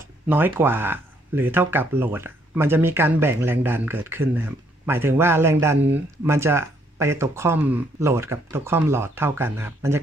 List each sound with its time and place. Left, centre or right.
0.3 s speech: centre